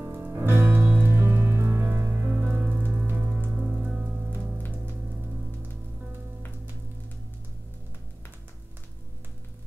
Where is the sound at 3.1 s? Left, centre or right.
Centre.